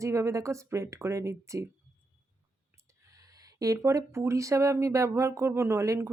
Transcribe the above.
এইভাবে দেখো স্প্রেড করে নিচ্ছি। এরপরে পুর হিসাবে আমি ব্যবহার করব নলেন।